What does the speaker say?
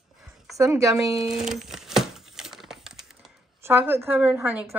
Some gummies. Chocolate covered honeycomb.